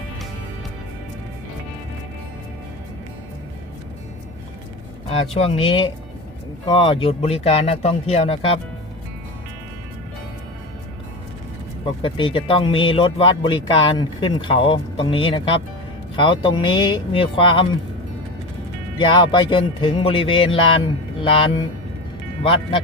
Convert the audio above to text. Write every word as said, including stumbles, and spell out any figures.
อ่าช่วงนี้ ก็หยุดบริการนักท่องเที่ยวนะครับ ปกติจะต้องมีรถวัดบริการขึ้นเขาตรงนี้นะครับ เขาตรงนี้มีความ ยาวไปจนถึงบริเวณลานลาน วัดนะ